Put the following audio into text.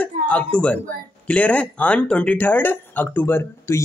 October. Clear है? On 23 October. तो।